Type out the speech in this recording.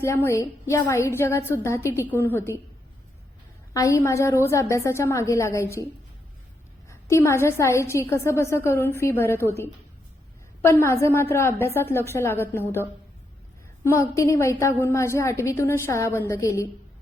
असल्यामुळे या वाईट जगात सुद्धा ती टिकून होती. आई माझ्या रोज अभ्यासाच्या मागे लागायची. ती माझ्या शाळेची कसंबसं करून फी भरत होती, पण माझं मात्र अभ्यासात लक्ष लागत नव्हतं. मग तिने वैतागून माझी आठवीतूनच शाळा बंद केली.